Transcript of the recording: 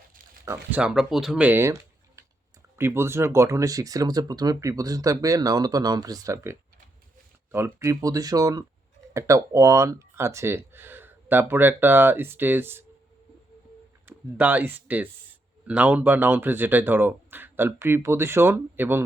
আচ্ছা, আমরা প্রথমে প্রিপোজিশনের গঠনে শিখছিলাম হচ্ছে প্রথমে প্রিপোজিশন থাকবে, নাউন অথবা নাউন ফ্রেজ থাকবে। তাহলে প্রিপোজিশন একটা অন আছে, তারপরে একটা stage, the stage, noun বা নাউন ফ্রেজ যেটাই ধরো। তাহলে প্রিপোজিশন এবং